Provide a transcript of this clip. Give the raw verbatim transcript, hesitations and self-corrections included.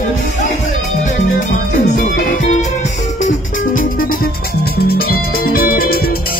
Leke Mateso.